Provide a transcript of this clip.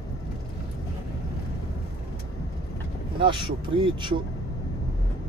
Našu priču.